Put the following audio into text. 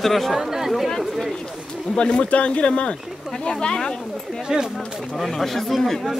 Umva nimutangire man. Hashize umwe.